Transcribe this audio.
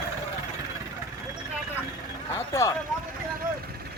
ఆపు.